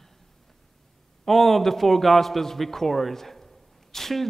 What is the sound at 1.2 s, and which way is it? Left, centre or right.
A man's voice, centre.